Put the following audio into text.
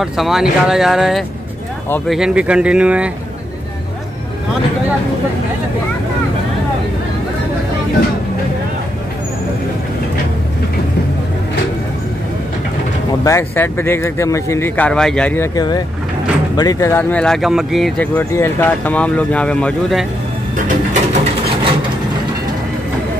और सामान निकाला जा रहा है, ऑपरेशन भी कंटिन्यू है। और बैक साइड पे देख सकते हैं मशीनरी कार्रवाई जारी रखे हुए। बड़ी तादाद में इलाका मकीन, सिक्योरिटी एहलकार तमाम लोग यहाँ पे मौजूद हैं।